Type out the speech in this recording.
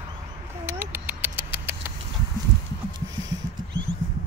All right.